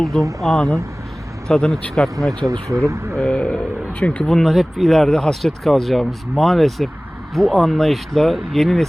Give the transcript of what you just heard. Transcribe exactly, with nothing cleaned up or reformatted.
Bulduğum anın tadını çıkartmaya çalışıyorum. Çünkü bunlar hep ileride hasret kalacağımız, maalesef bu anlayışla yeni nesil.